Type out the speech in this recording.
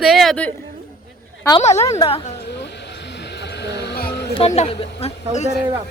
ദേ അത് ആ മല കണ്ടാ? കണ്ട?